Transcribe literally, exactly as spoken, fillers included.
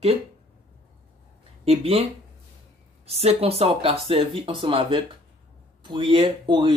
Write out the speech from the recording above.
Ok? Ebyen, se konsa ou ka sèvi ansanm avèk priyè.